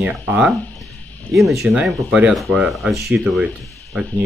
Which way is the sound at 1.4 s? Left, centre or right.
Centre.